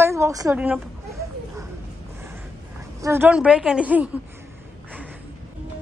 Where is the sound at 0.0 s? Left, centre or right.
Centre.